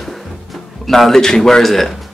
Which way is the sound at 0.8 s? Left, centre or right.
Centre.